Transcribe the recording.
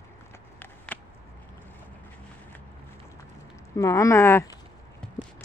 Mama.